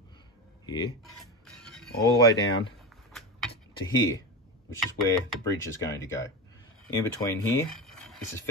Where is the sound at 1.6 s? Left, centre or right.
Centre.